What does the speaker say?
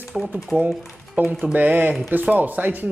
.com.br. Pessoal, site